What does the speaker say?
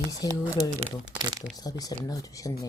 이 새우를 이렇게 또 서비스로 넣어주셨네요.